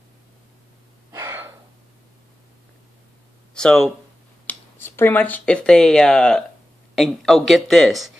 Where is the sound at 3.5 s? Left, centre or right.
Centre.